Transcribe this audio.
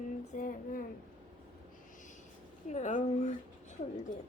문제는 너무 졸리다.